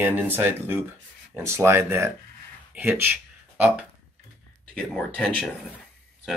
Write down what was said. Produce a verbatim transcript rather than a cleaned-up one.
Hand inside the loop and slide that hitch up to get more tension on it. So